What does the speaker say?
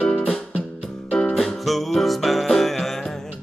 Then close my eyes.